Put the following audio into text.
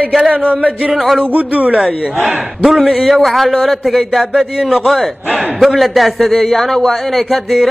Galeen oo ma jirin col ugu duulaaye, dulmi iyo waxaa loola tegay daabadii noqoe, gob la daasadeeyaana waa inay ka diiraan.